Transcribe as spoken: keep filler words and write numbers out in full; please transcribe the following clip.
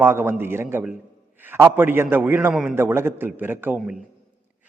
வந்து இறங்கவில்லை. அப்படி எந்த உயிரினமும் இந்த உலகத்தில் பிறக்கவும் இல்லை.